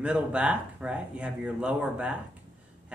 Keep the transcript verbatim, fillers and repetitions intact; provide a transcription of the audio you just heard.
Middle back, right? You have your lower back.